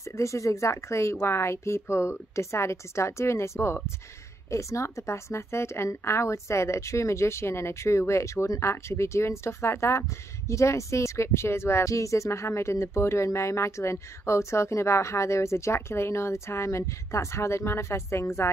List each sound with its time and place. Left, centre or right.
0.2 s speech: left